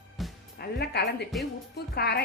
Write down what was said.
நல்லா கலந்துட்டு உப்பு காரம்.